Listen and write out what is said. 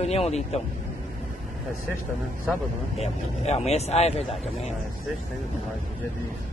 Reunião ali então. É sexta, né? Sábado, né? É amanhã. Ah, é verdade, amanhã. É sexta ainda, tem mais um dia de.